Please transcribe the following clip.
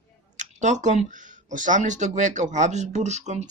Tokom 18. veka u Habsburškom.